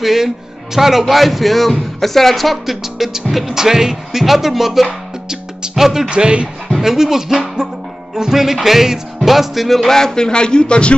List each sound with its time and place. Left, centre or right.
0.0 s speech: centre
5.3 s music: centre
6.0 s speech: right
6.8 s speech: centre
9.9 s speech: centre